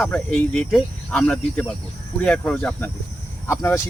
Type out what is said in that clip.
আমরা এই রেটে আমরা দিতে পারবো, কুরিয়ার খরচ আপনাদের। আপনারা।